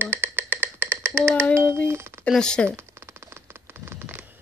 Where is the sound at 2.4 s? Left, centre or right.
Centre.